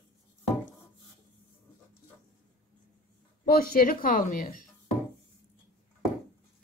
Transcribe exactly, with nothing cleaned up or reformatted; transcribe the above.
Boş yeri kalmıyor.